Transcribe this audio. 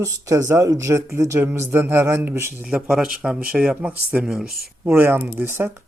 Keza ücretli, cebimizden herhangi bir şekilde para çıkan bir şey yapmak istemiyoruz. Burayı anladıysak.